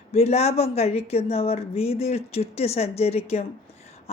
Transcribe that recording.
വിലാപം കഴിക്കുന്നവർ വീഥിയിൽ ചുറ്റി സഞ്ചരിക്കും.